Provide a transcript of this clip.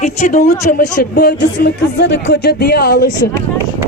İçi dolu çamaşır. Boycusunu kızları koca diye ağlaşır.